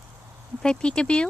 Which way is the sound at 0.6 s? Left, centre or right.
Centre.